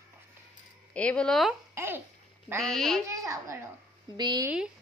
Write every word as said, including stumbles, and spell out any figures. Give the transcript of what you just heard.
ए बोलो। A. B. B.